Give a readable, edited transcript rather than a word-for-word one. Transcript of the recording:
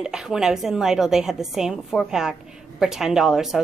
When I was in Lidl, they had the same 4-pack for $10. So I